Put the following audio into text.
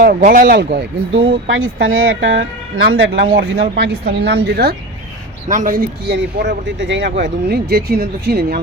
গলায় লাল কয়, কিন্তু পাকিস্তানে একটা নাম দেখলাম অরিজিনাল পাকিস্তানি নাম, যেটা নামটা কিন্তু কি আমি পরবর্তীতে যাই না কয় তুমি যে চিনেন তো চিনেনি।